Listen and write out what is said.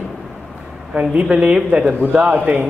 And we believe that the Buddha attained.